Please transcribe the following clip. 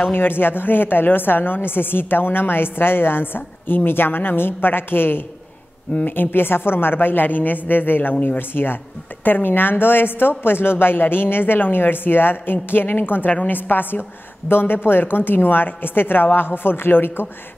La Universidad Jorge Tadeo Lozano necesita una maestra de danza y me llaman a mí para que empiece a formar bailarines desde la universidad. Terminando esto, pues los bailarines de la universidad quieren encontrar un espacio donde poder continuar este trabajo folclórico.